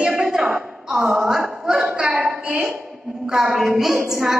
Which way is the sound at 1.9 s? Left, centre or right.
Right.